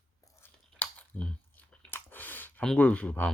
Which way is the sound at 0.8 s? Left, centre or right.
Centre.